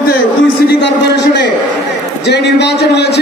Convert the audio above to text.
দুই সিটি কর্পোরেশনে যে নির্বাচন হয়েছে।